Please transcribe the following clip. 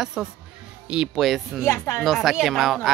Y pues nos ha quemado.